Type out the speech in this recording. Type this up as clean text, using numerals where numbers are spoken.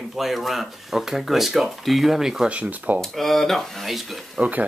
Play around. Okay, great. Let's go. Do you have any questions, Paul? No. No, he's good. Okay.